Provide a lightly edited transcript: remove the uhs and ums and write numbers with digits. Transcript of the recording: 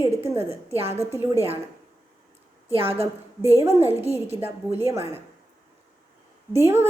എടുക്കുന്നത് ത്യാഗത്തിലൂടെയാണ്. ത്യാഗം ദൈവം നൽകിയിരിക്കുന്ന മൂല്യമാണ്. ദൈവ.